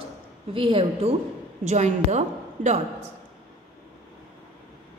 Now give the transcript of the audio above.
We have to join the dots.